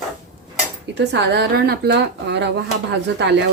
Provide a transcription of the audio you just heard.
इथं साधारण आपला रवा हा भाजत आल्यावर.